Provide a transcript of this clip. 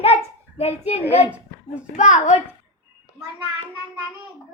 గెలిచిండొచ్ పుష్ప. మొన్న ఆనందాన్ని.